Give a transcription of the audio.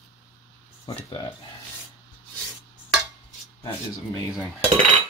Look at that. That is amazing.